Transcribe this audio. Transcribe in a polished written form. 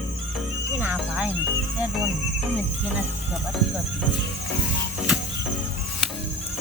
ที่หน้าฝายนี่แต่โดนก็มันเป็นอาทิตย์เกือบอาทิตย์ละที